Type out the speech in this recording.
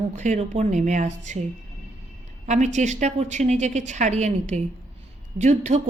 মুখের ওপর নেমে আসছে। আমি চেষ্টা করছি নিজেকে ছাড়িয়ে নিতে, যুদ্ধ।